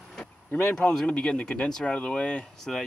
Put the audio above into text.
Your main problem is going to be getting the condenser out of the way so that